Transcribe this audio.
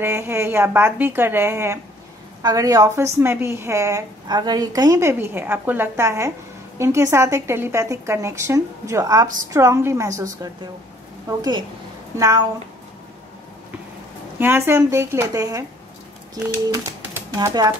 रहे हैं या बात भी कर रहे हैं, अगर ये ऑफिस में भी है, अगर ये कहीं पे भी है, आपको लगता है इनके साथ एक टेलीपैथिक कनेक्शन जो आप स्ट्रांगली महसूस करते हो। ओके, now यहाँ से हम देख लेते हैं कि यहाँ पे आप।